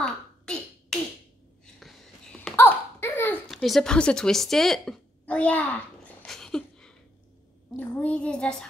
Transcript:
Oh! You're supposed to twist it? Oh yeah. The green is just.